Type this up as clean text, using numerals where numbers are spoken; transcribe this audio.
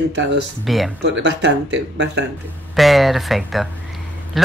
Bien. Bastante, bastante. Perfecto.